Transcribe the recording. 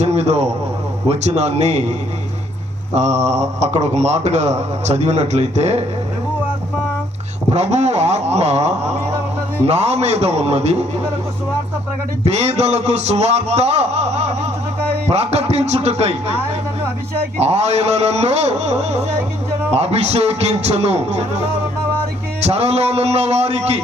18వ వచనాన్ని అక్కడ ఒక మాటగా చదివినట్లయితే, ప్రభు ఆత్మ నా మీద ఉన్నది, బీదలకు సువార్త ప్రకటించుటకై ఆయన నన్ను అభిషేకించెను, చెరలోనున్న వారికి.